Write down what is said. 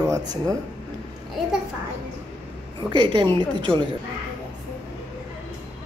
আছে না? এটা ফাইন। ওকে, এটা এমনিতেই চলে যাবে।